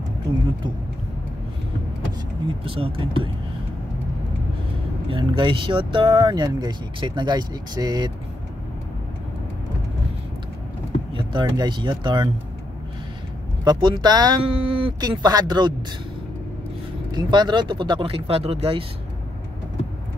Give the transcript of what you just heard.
Ito, ito. Singit pa sa akin to eh. Yan guys, your turn. Yan guys, exit na guys, exit. Your turn guys, your turn. Papuntang King Fahd Road. King Fahd Road, pupunta ako ng King Fahd Road guys.